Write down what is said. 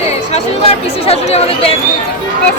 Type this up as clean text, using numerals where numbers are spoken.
শাশুড়ি মা আর পিসি শাশুড়ি আমাদের ব্যাগ।